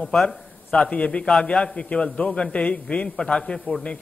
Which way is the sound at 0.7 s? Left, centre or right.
Left.